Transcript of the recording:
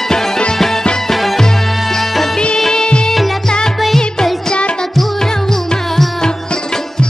که بې له تا به یې بل چاته تورومه.